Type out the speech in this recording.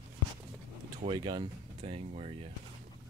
The toy gun thing where you